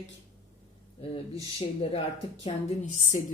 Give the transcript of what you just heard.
Bir şeyleri artık kendin hissediyorsun.